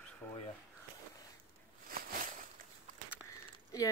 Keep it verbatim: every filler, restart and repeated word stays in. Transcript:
For you. Yeah.